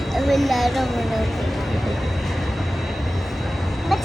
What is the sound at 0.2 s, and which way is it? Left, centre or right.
Speech, centre.